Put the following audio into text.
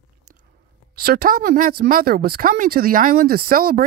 Sir Topham Hatt's mother was coming to the island to celebrate.